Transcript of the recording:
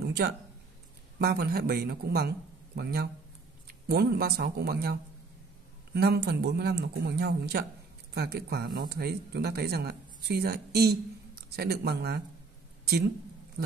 Đúng chưa? 3 phần 27 nó cũng bằng nhau. 4 phần 36 cũng bằng nhau. 5 phần 45 nó cũng bằng nhau, đúng chưa? Và kết quả chúng ta thấy rằng là suy ra y sẽ được bằng là 9.